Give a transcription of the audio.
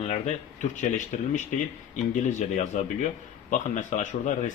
Türkçeleştirilmiş değil, İngilizce de yazabiliyor. Bakın mesela şurada.